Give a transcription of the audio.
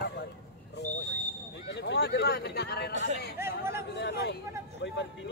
Oo, di ba? Nagkakarera kami. Ano, may.